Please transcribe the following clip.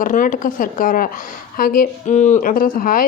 ಕರ್ನಾಟಕ ಸರ್ಕಾರ ಹಾಗೆ ಅದರ ಸಹಾಯ.